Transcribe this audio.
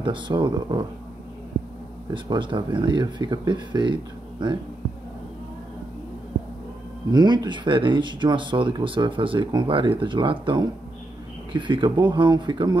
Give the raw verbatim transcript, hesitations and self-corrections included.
Da solda, ó. Vocês podem estar vendo aí, fica perfeito, né? Muito diferente de uma solda que você vai fazer com vareta de latão, que fica borrão, fica mancha.